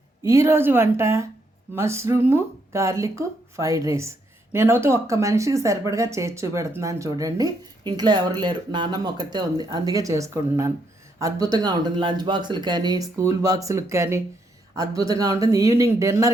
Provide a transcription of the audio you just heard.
ఈరోజు వంట mushroom garlic fried rice. నేనైతే ఒక్క మనిషికి సరిపడగా చేసి చూపెడుతున్నాను చూడండి. ఇంట్లో ఎవరు లేరు, నాన్నమ్మ ఒక్కతే ఉంది, అందుకే చేసుకుంటున్నాను. అద్భుతంగా ఉంటుంది. లంచ్ బాక్సులు కానీ స్కూల్ బాక్సులకు కానీ అద్భుతంగా ఉంటుంది. Evening dinner.